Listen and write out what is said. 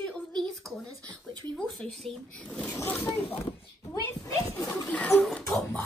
Of these corners, which we've also seen, which cross over. With this is called the Ultima.